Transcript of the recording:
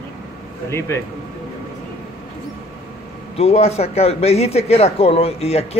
Felipe. Tú has sacado, me dijiste que era colon y aquí.